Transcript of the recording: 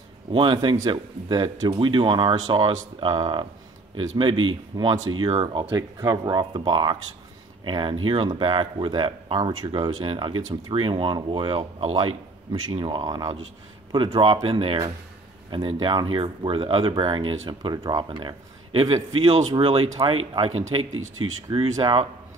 One of the things that we do on our saws is maybe once a year I'll take the cover off the box, and here on the back where that armature goes in, I'll get some 3-in-1 oil, a light machine oil, and I'll just put a drop in there, and then down here where the other bearing is, and put a drop in there. If it feels really tight, I can take these two screws out.